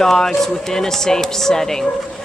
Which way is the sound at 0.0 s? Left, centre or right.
Centre.